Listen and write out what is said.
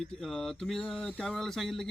तुम्ही त्यावेळेला सांगितलं की.